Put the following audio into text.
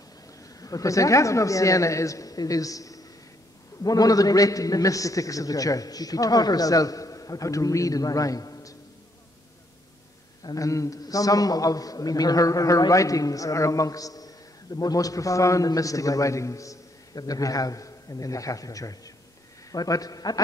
But St. Catherine of Siena is one of the great mystics of the Church. She taught herself how to read and write. And some of, I mean, her writings are amongst the most profound mystical writings that we have in the Catholic Church. But